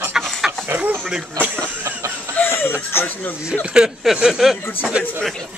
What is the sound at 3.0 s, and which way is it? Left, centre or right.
Speech, left.